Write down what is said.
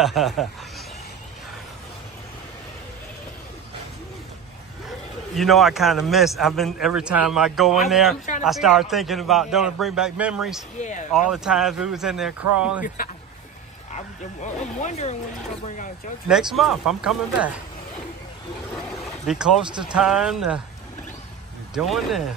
You know, I kind of miss. I've been, every time I go in there, I start thinking about, don't it bring back memories? Yeah. All the times we was in there crawling. I'm wondering when you're going to bring out your truck. Next month, I'm coming back. Be close to time to be doing this.